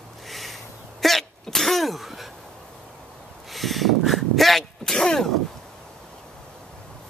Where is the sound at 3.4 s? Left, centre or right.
Centre.